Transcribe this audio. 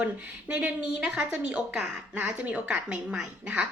ในเดือนนี้นะคะจะมีโอกาสนะจะมีโอกาสใหม่ๆนะคะ